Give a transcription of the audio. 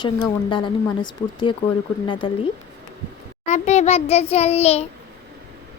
ఉండాలని మనస్ఫూర్తిగా కోరుకుంటున్నా తల్లి. హ్యాపీ బర్త్డే చెల్లి.